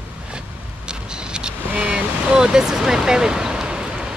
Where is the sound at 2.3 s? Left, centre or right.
Centre.